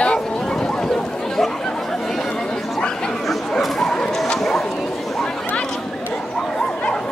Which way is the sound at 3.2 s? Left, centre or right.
Centre.